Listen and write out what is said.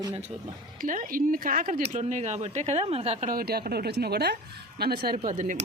చూద్దాం. ఇట్లా ఇన్ని కాకర చెట్లు ఉన్నాయి కాబట్టి కదా మనకు అక్కడ ఒకటి అక్కడ ఒకటి వచ్చినా కూడా మనకు సరిపోద్దండి.